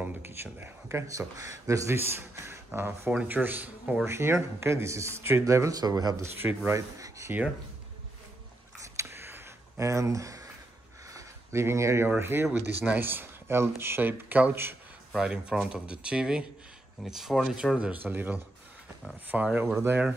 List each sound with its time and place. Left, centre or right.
0.0 s speech: right
2.0 s speech: right
4.0 s speech: right
6.4 s speech: right
7.0 s speech: right
8.8 s a sound: right
9.8 s speech: right
11.1 s a sound: right
11.6 s speech: right
12.5 s speech: right
15.1 s speech: centre
18.0 s speech: right